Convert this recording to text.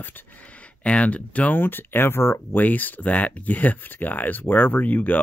And don't ever waste that gift, guys, wherever you go.